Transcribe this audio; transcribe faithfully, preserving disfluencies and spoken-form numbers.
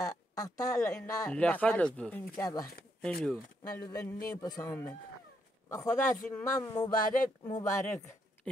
اختال اینا لقد انچابا۔ انجو۔ نلو بنی پسومن۔ خدا سی مم مبارک مبارک۔